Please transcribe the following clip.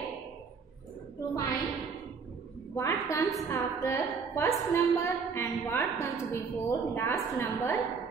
To find what comes after first number and what comes before last number.